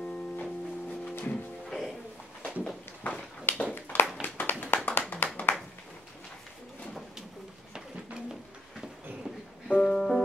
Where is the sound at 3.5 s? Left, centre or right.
Left.